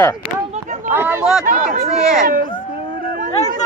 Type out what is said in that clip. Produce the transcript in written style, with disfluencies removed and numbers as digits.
Oh, look, you can see it. There's